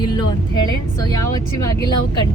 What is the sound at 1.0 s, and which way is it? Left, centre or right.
Speech, centre.